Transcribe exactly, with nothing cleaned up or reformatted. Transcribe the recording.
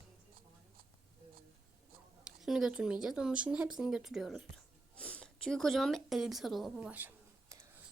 Şunu götürmeyeceğiz. Onun dışında hepsini götürüyoruz. Çünkü kocaman bir elbise dolabı var.